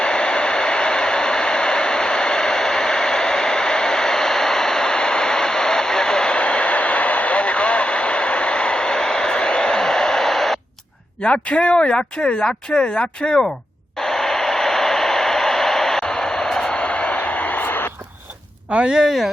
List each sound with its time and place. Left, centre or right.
0.0 s hair dryer: left
11.2 s speech: left
14.0 s a sound: centre
16.7 s radio: left
18.7 s speech: right
19.0 s speech: centre